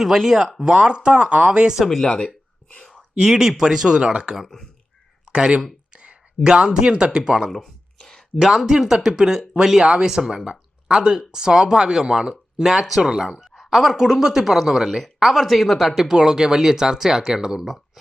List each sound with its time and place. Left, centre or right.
0.6 s speech: right
1.8 s speech: centre
2.0 s speech: centre
3.2 s speech: centre
4.4 s speech: centre
5.9 s a sound: right
6.5 s speech: centre
13.4 s speech: centre
16.0 s speech: centre